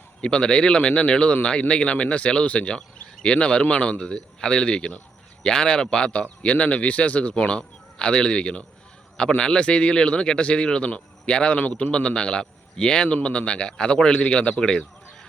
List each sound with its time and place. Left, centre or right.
0.2 s a man's voice: centre